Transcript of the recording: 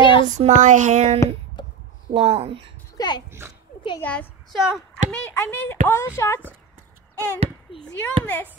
Is my hand long? Okay, guys. So I made all the shots and zero miss.